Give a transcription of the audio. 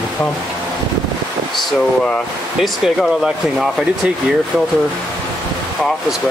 The pump. So basically I got all that cleaned off. I did take the air filter off as well.